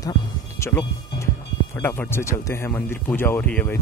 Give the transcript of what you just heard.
था। चलो फटाफट से चलते हैं मंदिर, पूजा हो रही है भाई।